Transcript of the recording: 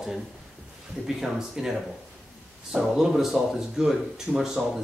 In, it becomes inedible. So a little bit of salt is good, too much salt is